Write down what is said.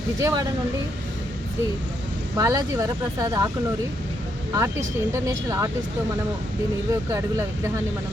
విజయవాడ నుండి Shri Balaji Varaprasad Akunuri artist, international ఆర్టిస్ట్తో మనము దీని 21 అడుగుల విగ్రహాన్ని మనం